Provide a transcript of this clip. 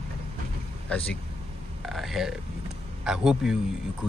As I hope you could.